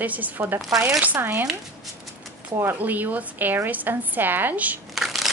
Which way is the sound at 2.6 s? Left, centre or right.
Right.